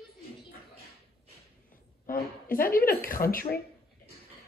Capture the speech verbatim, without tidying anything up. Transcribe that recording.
Um, is that even a country?